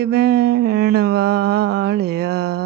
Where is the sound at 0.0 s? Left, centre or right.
Right.